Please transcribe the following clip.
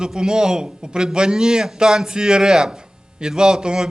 Допомогу у придбанні станції РЕП і два автомобілі.